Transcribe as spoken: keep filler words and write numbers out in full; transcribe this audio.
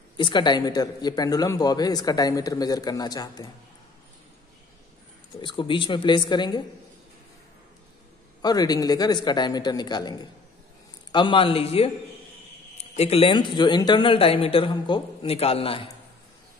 इसका डायमीटर, ये pendulum Bob है, इसका डायमीटर मेजर करना चाहते हैं तो इसको बीच में प्लेस करेंगे और रीडिंग लेकर इसका डायमीटर निकालेंगे। अब मान लीजिए एक लेंथ जो इंटरनल डायमीटर हमको निकालना है।